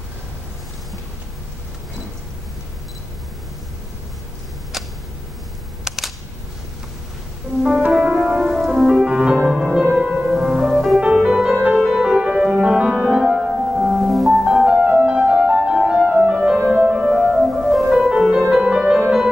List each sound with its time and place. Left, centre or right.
4.7 s a sound: centre
5.9 s camera: centre
7.9 s music: centre
11.5 s music: right
11.8 s music: centre
14.9 s music: centre
16.9 s music: centre